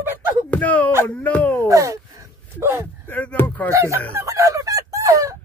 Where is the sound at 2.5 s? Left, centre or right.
Right.